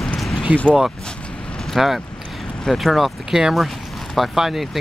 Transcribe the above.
Keep walking. All right, I'm gonna turn off the camera. If I find anything